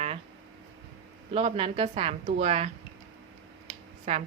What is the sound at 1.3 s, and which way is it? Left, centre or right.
A woman's voice, right.